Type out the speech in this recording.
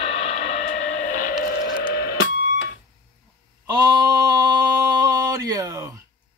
Audio.